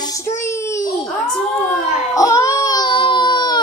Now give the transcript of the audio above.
Street. Oh!